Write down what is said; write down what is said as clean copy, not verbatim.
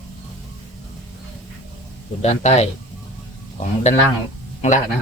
อยู่ด้านใต้ ของด้านล่างข้างล่างนะ